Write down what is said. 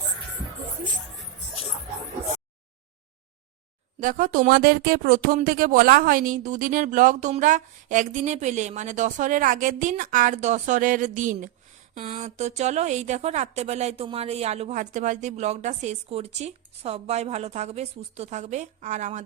দেখো তোমাদেরকে প্রথম থেকে বলা হয়নি, দুদিনের ব্লগ তোমরা একদিনে পেলে, মানে দশরের আগের দিন আর দশরের দিন। তো চলো এই দেখো রাত্রেবেলায় তোমার এই আলু ভাজতে ভাজতে ব্লগটা শেষ করছি। সবাই ভালো থাকবে, সুস্থ থাকবে, আর আমাদের।